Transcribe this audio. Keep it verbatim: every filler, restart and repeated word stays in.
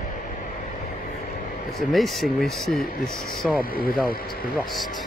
It's amazing we see this Saab without rust.